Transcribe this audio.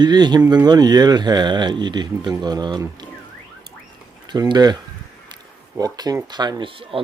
일이 힘든 건 이해를 해. 일이 힘든 거는. 그런데 working time is.